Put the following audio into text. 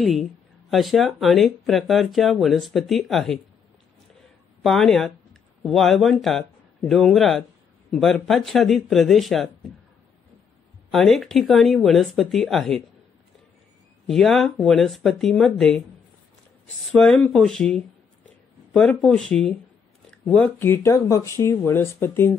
अशा अनेक प्रकारच्या वनस्पती आहेत. पाण्यात, वाळवंटात, डोंगरात, बर्फाच्छादित प्रदेशात अनेक ठिकाणी वनस्पती आहेत. या वनस्पतीमध्ये स्वयंपोषी, परपोषी व कीटकभक्षी वनस्पतींचा.